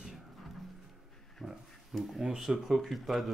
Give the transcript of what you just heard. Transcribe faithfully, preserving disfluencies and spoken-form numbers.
Voilà. Donc on ne se préoccupe pas de